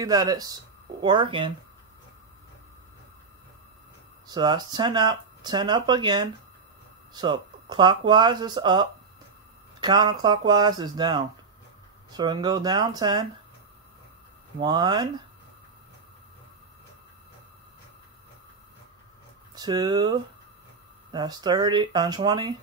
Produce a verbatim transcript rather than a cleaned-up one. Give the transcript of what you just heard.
That it's working. So that's ten up, ten up again. So clockwise is up, counterclockwise is down. So we're gonna go down ten. One, two, that's thirty, uh, twenty.